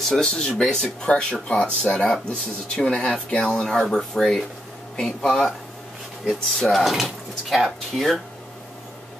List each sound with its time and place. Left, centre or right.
0.1 s speech: centre